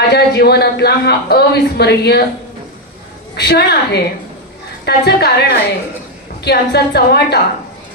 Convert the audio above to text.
माझ्या जीवनातला हा अविस्मरणीय क्षण आहे. त्याचं कारण आहे की आमचा चव्हाटा.